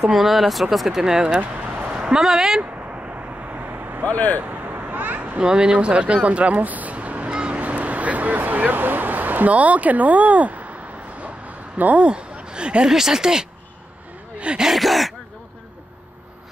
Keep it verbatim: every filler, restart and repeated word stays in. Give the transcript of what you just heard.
Como una de las trocas que tiene Edgar. Mamá, ven. Vale. No venimos a ver qué encontramos. ¿Esto es abierto? No, que no. No. Edgar, salte. Edgar.